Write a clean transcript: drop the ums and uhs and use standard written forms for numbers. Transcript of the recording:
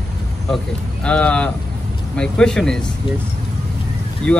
Okay. My question is, Yes. You